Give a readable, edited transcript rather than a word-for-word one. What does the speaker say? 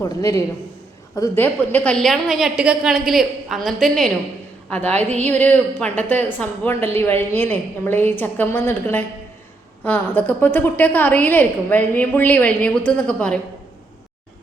കൊണ്ടുവന്നു. അത് ഇതേ എന്റെ കല്യാണം കഴിഞ്ഞ അട്ടികൊക്കെ ആണെങ്കിൽ അങ്ങനെ തന്നെയായിരുന്നു. അതായത് ഈ ഒരു പണ്ടത്തെ സംഭവം ഉണ്ടല്ലോ, ഈ വഴിഞ്ഞീനെ നമ്മൾ ഈ ചക്കമ്മന്ന് എടുക്കണേ, അതൊക്കെ ഇപ്പോഴത്തെ കുട്ടികൾക്ക് അറിയില്ലായിരിക്കും. വെഴിഞ്ഞീൻ പുള്ളി, വെഴിഞ്ഞീൻ കുത്ത് എന്നൊക്കെ പറയും.